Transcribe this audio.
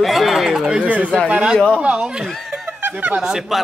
Mas esses aí, ó. Separado.